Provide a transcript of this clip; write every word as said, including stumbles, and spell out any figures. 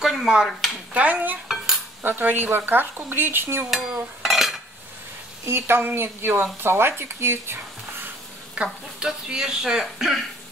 Кальмары в сметане. Отварила кашку гречневую. И там у меня сделан салатик есть. Капуста свежая.